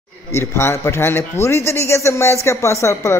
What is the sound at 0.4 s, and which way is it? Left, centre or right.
A man's voice, left.